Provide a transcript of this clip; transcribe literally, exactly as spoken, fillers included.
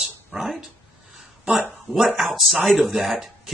right? But what outside of that